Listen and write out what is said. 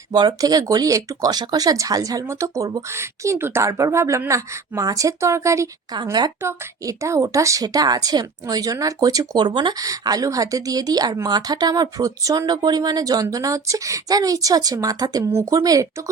বরফ থেকে গলিয়ে একটু কষা কষা ঝাল ঝাল মতো করব। কিন্তু তারপর ভাবলাম না, মাছের তরকারি, কাঁকড়ার টক, এটা ওটা সেটা আছে, ওই জন্য আর কিছু করবো না, আলু ভাতে দিয়ে দিই। আর মাথাটা আমার প্রচণ্ড পরিমাণে যন্ত্রণা হচ্ছে, যেন ইচ্ছা হচ্ছে মাথাতে মুকুর মেরে টুকু।